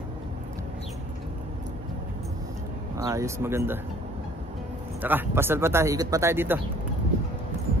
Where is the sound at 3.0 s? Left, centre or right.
Centre.